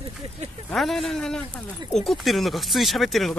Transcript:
あらららららら。怒ってるのか普通に喋ってるのか。